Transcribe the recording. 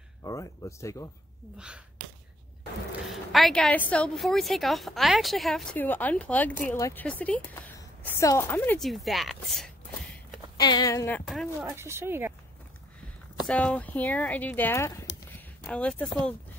All right, let's take off. All right guys, so before we take off, I actually have to unplug the electricity. So I'm going to do that. And I will actually show you guys. So here I do that. I lift this little